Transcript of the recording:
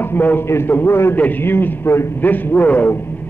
Cosmos is the word that's used for this world.